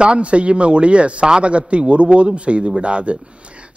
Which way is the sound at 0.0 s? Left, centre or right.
Right.